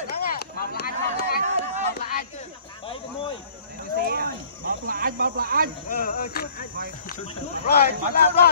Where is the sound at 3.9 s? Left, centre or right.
Right.